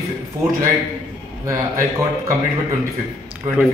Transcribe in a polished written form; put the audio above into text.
4 July, I got completed by 25th.